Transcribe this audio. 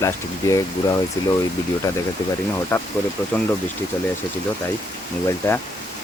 Plastic দিয়ে ঘোরা হয়েছিল, ওই ভিডিওটা দেখাতে পারিনি। হঠাৎ করে প্রচণ্ড বৃষ্টি চলে এসেছিল, তাই মোবাইলটা।